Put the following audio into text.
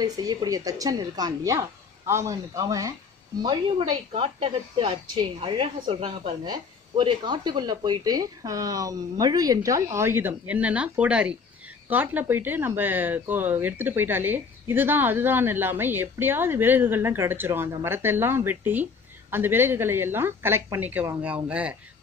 செய்யக்கூடிய தச்சன் இருக்கான் இல்லையா, அவன் மழுவுடை காட்டகத்து அச்சே. அழகா சொல்றாங்க பாருங்க. ஒரு காட்டுக்குள்ள போயிட்டு, மழு என்றால் ஆயுதம், என்னன்னா கோடாரி. காட்டுல போயிட்டு நம்ம எடுத்துட்டு போயிட்டாலே இதுதான் அதுதான் இல்லாம எப்படியாவது விறகுகள்லாம் கிடைச்சிரும். அந்த மரத்தெல்லாம் வெட்டி அந்த விறகுகளை எல்லாம் கலெக்ட் பண்ணிக்குவாங்க அவங்க.